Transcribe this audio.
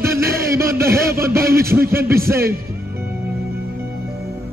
Name under heaven by which we can be saved.